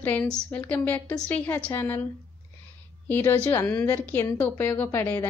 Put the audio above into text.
Friends, welcome back to Sriha channel. ఈరోజు అందరికీ ఎంతో ఉపయోగపడేది.